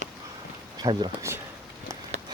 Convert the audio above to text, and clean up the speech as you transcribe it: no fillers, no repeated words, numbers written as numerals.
잘 힘들어.